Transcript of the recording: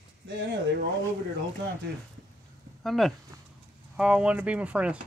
Yeah, I know. They were all over there the whole time, too. I know. I wanted to be my friends.